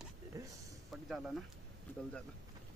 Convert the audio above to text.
पक जाला ना, गल जाला।